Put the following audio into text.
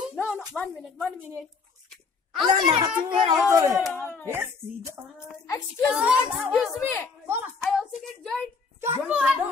No, 1 minute, 1 minute. અલા, નાચવું હોય, આવતો રે. એ સીધા. Excuse me, excuse me. બોલો. I also get joined. Join.